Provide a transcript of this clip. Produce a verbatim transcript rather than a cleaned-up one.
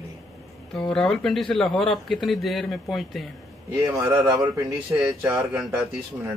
तो रावलपिंडी से लाहौर आप कितनी देर में पहुंचते हैं? ये हमारा रावलपिंडी से चार घंटा तीस मिनट।